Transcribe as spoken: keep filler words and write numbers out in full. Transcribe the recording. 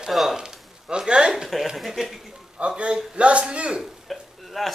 Oh. Okay? Okay. Lastly. Last.